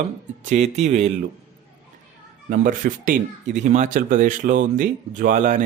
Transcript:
చేతి వేళ్ళు. నంబర్ 15, ఇది హిమాచల్ ప్రదేశ్లో ఉంది. జ్వాల అనే.